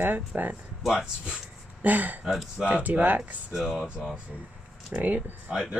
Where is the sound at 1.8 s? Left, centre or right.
Right.